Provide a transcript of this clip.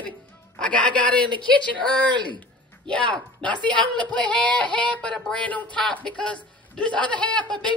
I got it in the kitchen early. Yeah. Now see, I only put half of the bread on top because this other half of Big